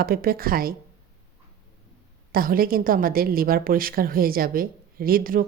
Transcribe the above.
পেঁপে খাই তাহলে কিন্তু আমাদের লিভার পরিষ্কার হয়ে যাবে, হৃদরোগ।